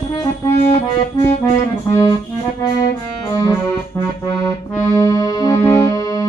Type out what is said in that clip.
(no speech)